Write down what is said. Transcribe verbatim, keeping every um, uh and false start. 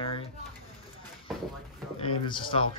And it's just all